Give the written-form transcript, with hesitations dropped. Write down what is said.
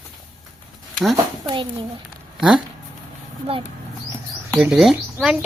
ఆ? పోయింది. ఆ? ఏంటిది? 1.